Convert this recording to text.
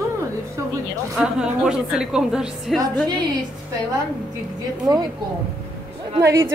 И все. Ага, можно целиком даже сесть. Вообще есть в Таиланде, где целиком. На видео.